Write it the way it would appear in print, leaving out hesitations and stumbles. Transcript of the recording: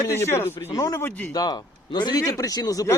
меня не ще раз, предупредили? Шановний водій. Да. Назовите причину зупинки.